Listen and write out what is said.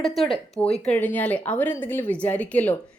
പോയി കഴിഞ്ഞാൽ അവരെന്തെങ്കിലും വിചാരിക്കല്ലോ.